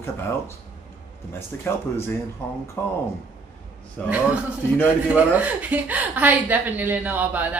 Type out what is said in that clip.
About domestic helpers in Hong Kong. So, do you know anything about that? I definitely know about that.